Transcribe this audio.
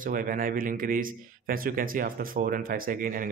So when I will increase, friends, you can see after 4 and 5 seconds and.